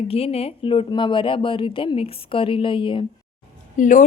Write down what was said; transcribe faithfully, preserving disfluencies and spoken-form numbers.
ઘીને લોટમાં બરાબર રીતે મિક્સ કરી લઈએ. લોટ.